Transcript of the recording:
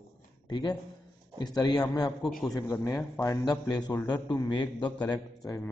ठीक है, इस तरीके हमें आपको क्वेश्चन करने हैं। Find the place holder to make the correct.